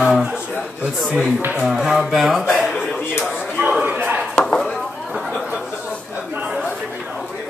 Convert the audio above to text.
Let's see. How about?